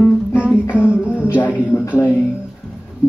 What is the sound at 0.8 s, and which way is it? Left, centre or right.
Music, centre.